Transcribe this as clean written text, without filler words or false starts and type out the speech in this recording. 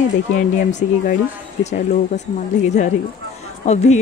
देखिए NDMC की गाड़ी बेचारे लोगों का सामान लेके जा रही है और भीड़।